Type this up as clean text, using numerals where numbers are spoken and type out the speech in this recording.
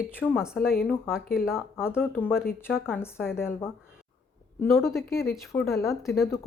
ಹೆಚ್ಚು ಮಸಾಲ ಏನೂ ಹಾಕಿಲ್ಲ, ಆದರೂ ತುಂಬ ರಿಚಾಗಿ ಕಾಣಿಸ್ತಾ ಇದೆ ಅಲ್ವಾ? ನೋಡೋದಕ್ಕೆ ರಿಚ್ ಫುಡ್ ಅಲ್ಲ, ತಿನ್ನೋದಕ್ಕೂ.